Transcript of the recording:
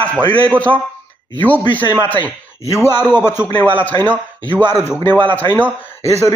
भइरहेको छ। यो विषयमा चाहिँ युवाहरू अब चुक्नेवाला छैन, युवाहरू झुक्नेवाला छैन। यसरी।